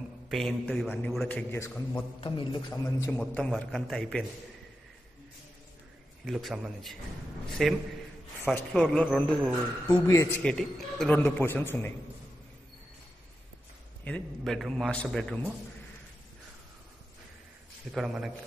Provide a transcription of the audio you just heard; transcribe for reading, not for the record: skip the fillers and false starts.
Paint ఇవన్నీ కూడా check చేసుకొని మొత్తం ఇల్లుకు సంబంధించి మొత్తం వర్క్ అంతా అయిపోయింది. ఇల్లుకు సంబంధించి సేమ్ ఫస్ట్ ఫ్లోర్లో రెండు 2 BHK రెండు పోర్షన్స్ ఉన్నాయి. ఇది bedroom, master bedroom. ఇక్కడ మనకి.